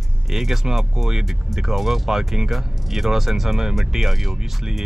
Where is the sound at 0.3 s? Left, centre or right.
Centre.